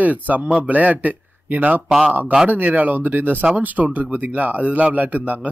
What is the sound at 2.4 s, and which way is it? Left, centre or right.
Speech, right.